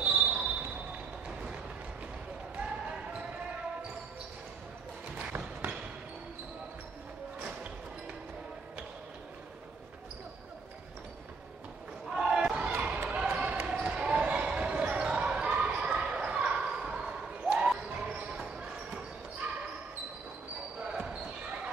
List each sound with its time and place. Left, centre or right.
0.0 s basketball bounce: right
5.3 s a sound: right
12.1 s basketball bounce: centre
20.8 s basketball bounce: right